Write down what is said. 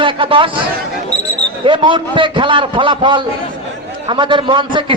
একাদশ। এ মুহূর্তে খেলার ফলাফল আমাদের মঞ্চে।